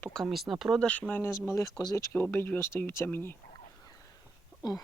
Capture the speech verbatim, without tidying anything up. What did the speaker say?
Поки місь на продаж, в мене з малих козичків обидві остаються мені. О.